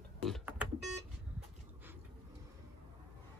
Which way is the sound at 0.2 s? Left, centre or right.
Centre.